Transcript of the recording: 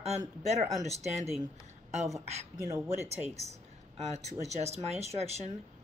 Better understanding of, you know, what it takes to adjust my instruction.